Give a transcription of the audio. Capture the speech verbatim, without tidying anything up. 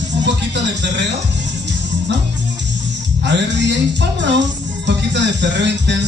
Un poquito de perreo, ¿no? A ver, D J, ponme un poquito de perreo intenso.